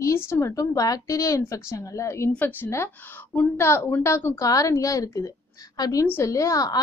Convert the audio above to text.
East மற்றும் bacteria இன்ஃபெக்ஷனை உண்டாக்கும் காரணியாக இருக்குது அப்படின்னு சொல்லி.